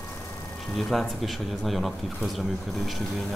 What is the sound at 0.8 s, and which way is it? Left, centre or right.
Speech, centre.